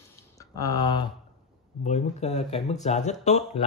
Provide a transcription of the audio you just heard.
Với cái mức giá rất tốt là.